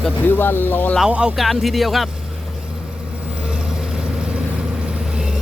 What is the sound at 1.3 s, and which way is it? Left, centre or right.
Speech, centre.